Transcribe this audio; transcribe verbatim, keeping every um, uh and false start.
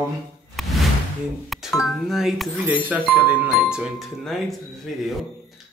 Um, in tonight's video, it's actually night. So in tonight's video,